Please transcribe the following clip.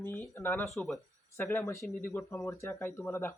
मी नानासोबत सगळ्या म्हशी निधी गोट फार्मवरच्या काही तुम्हाला दाखव.